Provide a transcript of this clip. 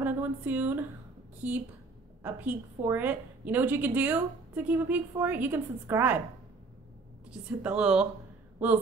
Another one soon. Keep a peek for it. You know what you can do to keep a peek for it? You can subscribe. Just hit the little